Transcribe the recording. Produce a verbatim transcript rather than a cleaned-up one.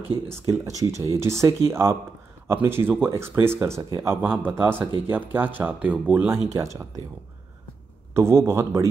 की स्किल अच्छी चाहिए, जिससे कि आप अपनी चीज़ों को एक्सप्रेस कर सके, आप वहाँ बता सके कि आप क्या चाहते हो, बोलना ही क्या चाहते हो। तो वो बहुत बड़ी।